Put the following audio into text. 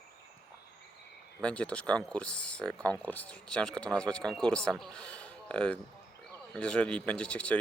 Będzie też konkurs, ciężko to nazwać konkursem. Jeżeli będziecie chcieli